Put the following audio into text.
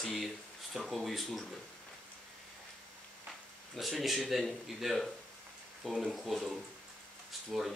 Строкової служби. На сьогоднішній день йде повним ходом створення.